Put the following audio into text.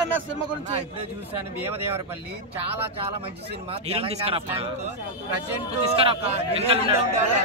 Cinema గురించి ఇప్పుడే చూశాను భీమదేవరపల్లి, చాలా చాలా మంచి సినిమా. హీరోని తీసుకురా. ప్రెసెంట్ తీసుకురా, వెనకాల ఉన్నాడు.